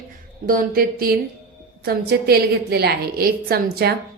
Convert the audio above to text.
2 ते 3 चमचे तेल घेतलेले आहे. 1 चमचा.